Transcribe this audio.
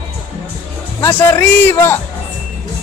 Más arriba.